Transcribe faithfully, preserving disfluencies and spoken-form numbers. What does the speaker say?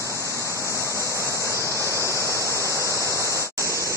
(no speech)